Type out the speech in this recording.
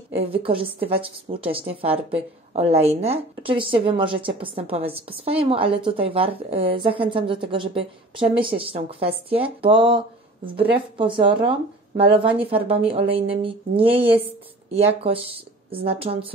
wykorzystywać współcześnie farby olejne. Oczywiście Wy możecie postępować po swojemu, ale tutaj zachęcam do tego, żeby przemyśleć tą kwestię, bo wbrew pozorom malowanie farbami olejnymi nie jest jakoś znacząco